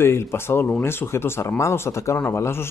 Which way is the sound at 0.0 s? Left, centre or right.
Left.